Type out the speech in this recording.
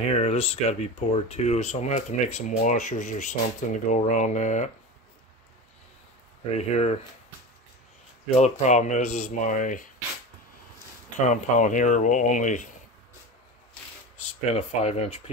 Here, this has got to be poured too, so I'm gonna have to make some washers or something to go around that right here. The other problem is my compound here will only spin a 5-inch piece.